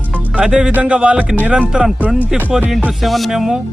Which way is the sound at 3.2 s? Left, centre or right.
Centre.